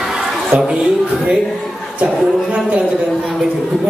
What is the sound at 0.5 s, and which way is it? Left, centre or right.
Speech, right.